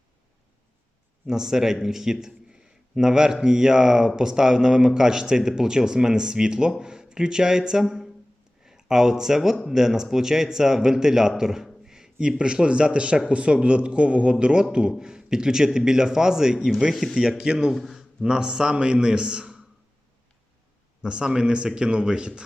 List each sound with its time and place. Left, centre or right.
1.3 s a man's voice: centre
11.9 s a sound: centre
12.6 s a man's voice: right
17.7 s a man's voice: centre
17.9 s a man's voice: centre
21.0 s a man's voice: right